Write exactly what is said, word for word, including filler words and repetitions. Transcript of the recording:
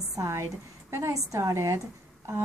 Side. When I started,